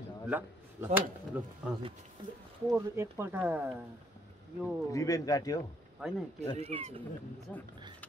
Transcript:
ल ल ल। पोहोर एकपल्ट यो रिबन काट्यो। होइन, त्यो रिबन चाहिँ।